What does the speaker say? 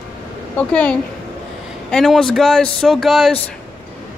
Okay. Anyways, guys, so guys.